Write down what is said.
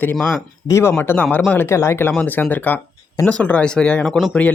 தெரியுமா? தீபா மட்டும்தான் மருமகளுக்கே லாய்க்கு இல்லாமல் வந்து சேர்ந்துருக்கா. என்ன சொல்கிற ஐஸ்வர்யா? எனக்கு ஒன்றும் புரியல.